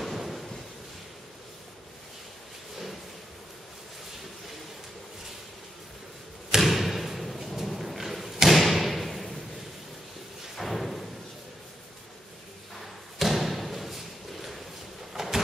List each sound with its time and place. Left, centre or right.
0.0 s a sound: centre
6.7 s slam: centre
7.5 s thump: centre
10.5 s thump: centre
13.2 s thump: centre
15.2 s a sound: centre